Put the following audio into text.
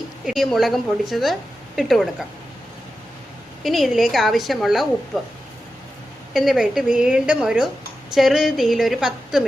ഈ മുളകും പൊടിച്ചത് ഇട്ട് കൊടുക്കാം. ഇനി ഇതിലേക്ക് ആവശ്യമുള്ള ഉപ്പ് എന്നിവയിട്ട് വീണ്ടും ഒരു ചെറു തീയിലൊരു 10